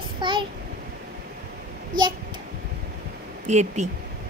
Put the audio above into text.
For Yet. Yeti.